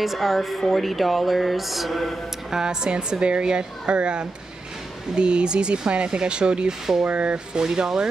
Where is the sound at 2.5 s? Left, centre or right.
Right.